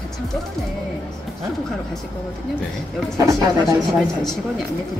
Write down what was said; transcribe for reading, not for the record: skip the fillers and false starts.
같이 한꺼번에 소독하러 가실 거거든요. 네. 여기 3시에 다시 오시면 저희 직원이 안내 드릴.